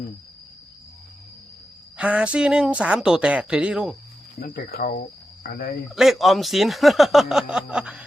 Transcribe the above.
541 สามตัวแตกเถอะดิลุง มันไปเข้าอะไร เลขออมสิน